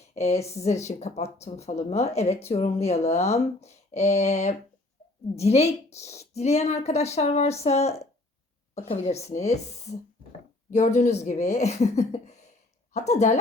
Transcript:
Sizler için kapattım falımı. Evet, yorumlayalım. Dilek dileyen arkadaşlar varsa bakabilirsiniz. Gördüğünüz gibi. Hatta derler.